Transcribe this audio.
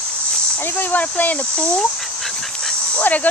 Anybody want to play in the pool? Oh, there goes.